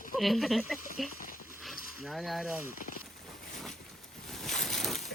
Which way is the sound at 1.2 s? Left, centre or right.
Left.